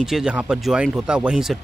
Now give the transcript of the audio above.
नीचे जहाँ पर ज्वाइंट होता है वहीं से।